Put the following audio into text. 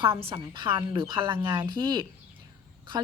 ความสัมพันธ์หรือพลังงานที่ เขา